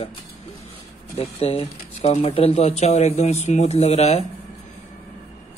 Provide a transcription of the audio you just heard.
देखते हैं, इसका मटेरियल तो अच्छा और एकदम स्मूथ लग रहा है।